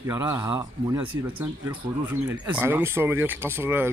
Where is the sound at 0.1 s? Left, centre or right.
Centre.